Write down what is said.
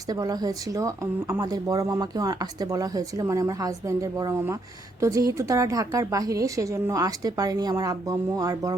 আসতে বলা হয়েছিল, আমাদের বড় মামাকেও আসতে বলা হয়েছিল, মানে আমার হাজব্যান্ডের বড় মামা। তো যেহেতু তারা ঢাকার বাহিরে সেজন্য আসতে পারেনি আমার আব্বু আম্মু আর বড়।